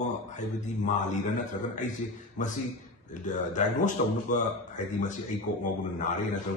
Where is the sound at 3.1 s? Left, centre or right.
Left.